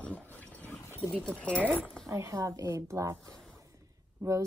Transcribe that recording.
To be prepared, I have a black rose.